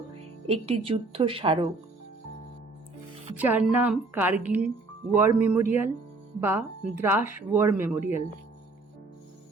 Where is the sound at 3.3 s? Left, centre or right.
Centre.